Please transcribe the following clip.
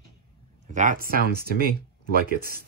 That sounds to me like it's